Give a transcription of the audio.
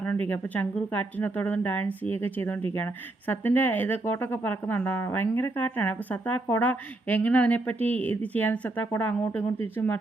പറഞ്ഞുകൊണ്ടിരിക്കുക. അപ്പോൾ ചങ്കുറു കാറ്റിനൊത്തോടെ ഡാൻസ് ചെയ്യുകയൊക്കെ ചെയ്തുകൊണ്ടിരിക്കുകയാണ്. സത്തിന്റെ ഇത് കോട്ടൊക്കെ പറക്കുന്നുണ്ടോ, ഭയങ്കര കാറ്റാണ്. അപ്പോൾ സത്ത ആ കുട എങ്ങനെ അതിനെപ്പറ്റി ഇത് ചെയ്യാൻ, സത്ത കുട അങ്ങോട്ടും ഇങ്ങോട്ടും തിരിച്ചും.